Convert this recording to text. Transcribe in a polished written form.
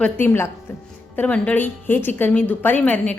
अप्रतिम लागतं. तर मंडळी, हे चिकन मी दुपारी मॅरिनेट.